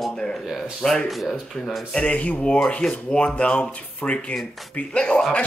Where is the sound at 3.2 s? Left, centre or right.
Left.